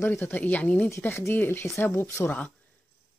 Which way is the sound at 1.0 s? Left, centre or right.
Left.